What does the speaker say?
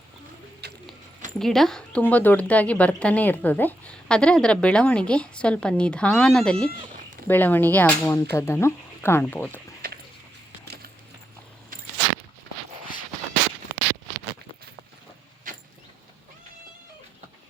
ಗಿಡ ತುಂಬ ದೊಡ್ಡದಾಗಿ ಬರ್ತಾನೆ ಇರ್ತದೆ, ಆದರೆ ಅದರ ಬೆಳವಣಿಗೆ ಸ್ವಲ್ಪ ನಿಧಾನದಲ್ಲಿ ಬೆಳವಣಿಗೆ ಆಗುವಂಥದ್ದನ್ನು ಕಾಣ್ಬೋದು.